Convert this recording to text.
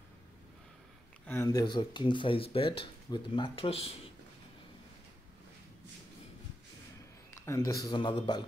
And there's a king size bed with a mattress. And this is another balcony.